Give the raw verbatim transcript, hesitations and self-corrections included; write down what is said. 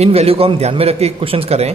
इन value को हम ध्यान में रख के क्वेश्चन करें।